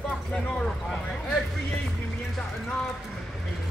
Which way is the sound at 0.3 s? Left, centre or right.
Centre.